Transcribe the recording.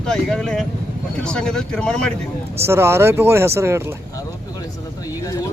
ಈಗಾಗಲೇ ವಕೀಲ ಸಂಘದಲ್ಲಿ ತೀರ್ಮಾನ ಮಾಡಿದ್ದೀವಿ. ಸರ್, ಆರೋಪಿಗಳ ಹೆಸರು ಹೇಳ್ರಲ್ಲ. ಆರೋಪಿಗಳ ಹೆಸರು ಹತ್ರ ಈಗ.